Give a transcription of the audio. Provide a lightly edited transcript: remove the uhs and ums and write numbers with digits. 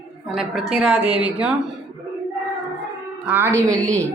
அன்னை பிரத்யங்கிரா தேவிக்கும் ஆடி வெள்ளி.